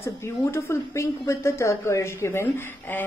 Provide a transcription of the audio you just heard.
It's a beautiful pink with the turquoise given, and